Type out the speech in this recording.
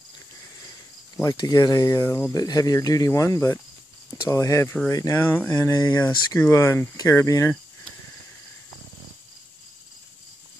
I'd like to get a little bit heavier duty one, but that's all I had for right now. And a screw-on carabiner.